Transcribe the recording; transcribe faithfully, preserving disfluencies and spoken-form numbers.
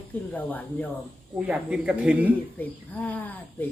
ขึ้นสวรรค์โยม กูอยากกินกฐิน ยี่สิบห้าสิบ